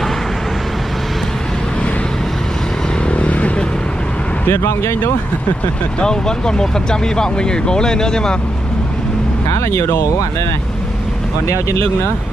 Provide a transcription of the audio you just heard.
Tuyệt vọng cho anh Tú. Đâu, vẫn còn 1% hy vọng, mình phải cố lên nữa chứ mà. Khá là nhiều đồ các bạn đây này. Còn đeo trên lưng nữa.